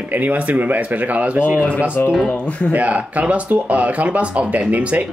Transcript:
Anyone still remember Especial Counterblast? Oh, Counterblast 2. Long. Yeah, Counterblast 2, Counterblast of that namesake.